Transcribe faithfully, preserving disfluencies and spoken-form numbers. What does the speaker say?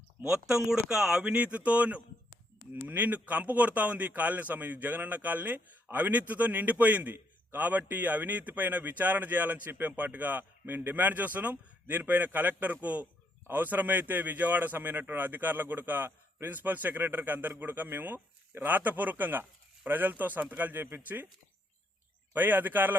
మొత్తం కూడా అవినీతితో నిన్ను కంపు కొడతా ఉంది ఈ కాలనీ సంబంధించి. జగనన్న కాలనీ అవినీతితో నిండిపోయింది. కాబట్టి అవినీతి పైన విచారణ చేయాలని సిపిఎం పార్టీగా మేము డిమాండ్ చేస్తున్నాం. దీనిపైన కలెక్టర్కు అవసరమైతే విజయవాడ సంబంధించినటువంటి అధికారులకు కూడా, ప్రిన్సిపల్ సెక్రటరీకి అందరికి కూడా మేము రాతపూర్వకంగా ప్రజలతో సంతకాలు చేపించి పై అధికారుల.